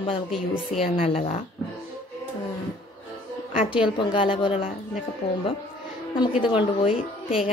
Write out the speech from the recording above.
നമുക്ക് യൂസ് ചെയ്യാൻ നല്ലതാണ്. ആറ്റുകാൽ പൊങ്കാല പോലുള്ള ഇതിനൊക്കെ പോകുമ്പോൾ നമുക്കിത് കൊണ്ടുപോയി തേങ്ങ.